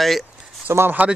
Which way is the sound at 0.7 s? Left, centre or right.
Right.